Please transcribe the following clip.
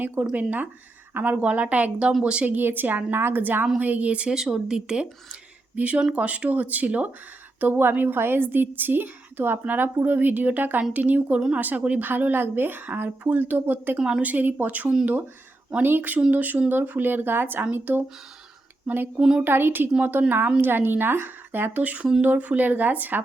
করবেন না, আমার গলাটা একদম বসে গিয়েছে আর নাক জাম হয়ে গিয়েছে সর্দিতে, ভীষণ কষ্ট হচ্ছিল, তবু আমি ভয়েস দিচ্ছি। তো আপনারা পুরো ভিডিওটা কন্টিনিউ করুন, আশা করি ভালো লাগবে। আর ফুল তো প্রত্যেক মানুষেরই পছন্দ, অনেক সুন্দর সুন্দর ফুলের গাছ। আমি তো মানে কোনোটারই ঠিকমতো নাম জানি না, এত সুন্দর ফুলের গাছ।